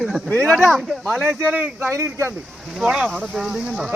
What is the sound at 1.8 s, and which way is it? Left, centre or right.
Speech, right.